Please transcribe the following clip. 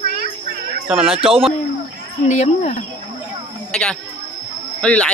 Sao mà nó trốn á? Liếm rồi. Kìa. Nó đi lại.